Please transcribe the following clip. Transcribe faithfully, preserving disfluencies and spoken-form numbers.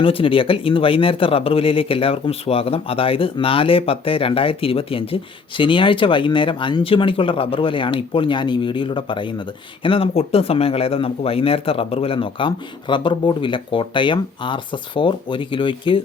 മനോജ് നെടിയാക്കൽ. ഇന്ന് വൈകുന്നേരത്തെ റബ്ബർ വിലയിലേക്ക് എല്ലാവർക്കും സ്വാഗതം. അതായത് നാല് പത്ത് രണ്ടായിരത്തി ഇരുപത്തിയഞ്ച് ശനിയാഴ്ച വൈകുന്നേരം അഞ്ച് മണിക്കുള്ള റബ്ബർ വിലയാണ് ഇപ്പോൾ ഞാൻ ഈ വീഡിയോയിലൂടെ പറയുന്നത്. എന്നാൽ നമുക്ക് ഒട്ടും സമയം കളയാതെ നമുക്ക് വൈകുന്നേരത്തെ റബ്ബർ വില നോക്കാം. റബ്ബർ ബോർഡ് വില Kottayam R S S four ഒരു കിലോയ്ക്ക്.